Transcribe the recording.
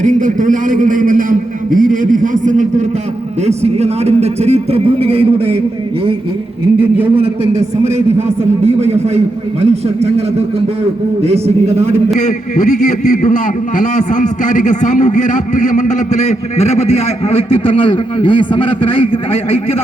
കരിങ്കൽ തൊഴിലാളികളുടെയുമെല്ലാം വീരേതിഹാസങ്ങൾ തീർത്ത ദേശിംഗ നാടിന്റെ ചരിത്ര ഭൂമികയിലൂടെ ഈ ഇന്ത്യൻ യൗവനത്തിന്റെ സമരേതിഹാസം DYFI മനുഷ്യ ചങ്ങല തീർക്കുമ്പോൾ ദേശിംഗ നാടിന്റെ ഒരുകിയെത്തിയിട്ടുള്ള കലാ സാംസ്കാരിക സാമൂഹിക രാഷ്ട്രീയ മണ്ഡലത്തിലെ നിരവധി വ്യക്തിത്വങ്ങൾ ഈ സമരത്തിന് ഐക്യത.